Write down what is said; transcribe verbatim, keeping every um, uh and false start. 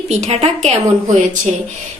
পিঠাটা কেমন হয়েছে।